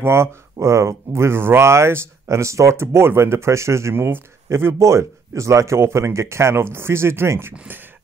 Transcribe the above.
Will rise and start to boil. When the pressure is removed, it will boil. It's like opening a can of fizzy drink.